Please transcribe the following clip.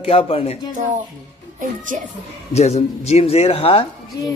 क्या पढ़ने? जज़म। जीम ज़ेर हा।